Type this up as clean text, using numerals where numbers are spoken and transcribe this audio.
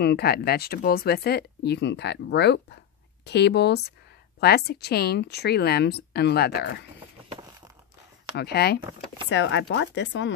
You can cut vegetables with it. You can cut rope, cables, plastic chain, tree limbs, and leather. Okay, so I bought this online.